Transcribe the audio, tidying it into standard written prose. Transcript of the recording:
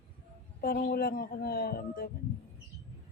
Parang wala nga ako nararamdaman.